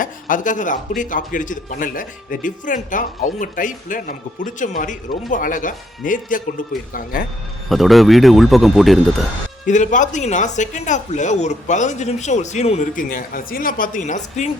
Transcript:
அதுக்காக அதை அப்படியே காப்பி அடிச்சு இது பண்ணல. இதை டிஃப்ரெண்ட்டாக அவங்க டைப்பில் நமக்கு பிடிச்ச மாதிரி ரொம்ப அழகாக நேர்த்தியாக கொண்டு போயிருக்காங்க. அதோட வீடு உள்பக்கம் பூட்டி இருந்தது. இதில் பார்த்தீங்கன்னா செகண்ட் ஹாஃபில் ஒரு 15 நிமிஷம் ஒரு சீன் ஒன்று இருக்குங்க. அந்த சீனில் பார்த்தீங்கன்னா ஸ்க்ரீன்